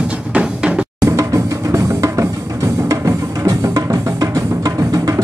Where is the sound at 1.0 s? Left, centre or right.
Right.